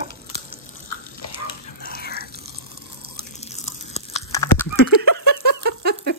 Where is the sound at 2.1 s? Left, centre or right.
Right.